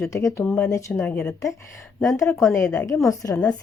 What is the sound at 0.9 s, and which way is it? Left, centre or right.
Speech, centre.